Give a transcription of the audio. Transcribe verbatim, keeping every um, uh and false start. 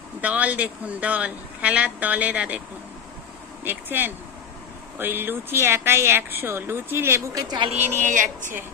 দল দেখুন, দল, খেলার দলেরা দেখুন, দেখছেন? ওই লুচি একাই একশো, লুচি লেবুকে চালিয়ে নিয়ে যাচ্ছে।